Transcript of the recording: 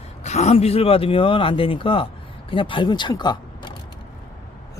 강한 빛을 받으면 안 되니까 그냥 밝은 창가.